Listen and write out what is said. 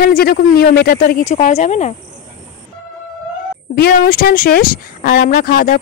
যেরকম নিয়ম, এটা তো আর কিছু করা যাবে না। বিয়ের অনুষ্ঠান শেষ, আর আমরা খাওয়া দাওয়া।